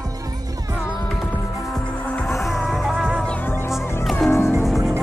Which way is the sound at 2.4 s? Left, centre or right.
Centre.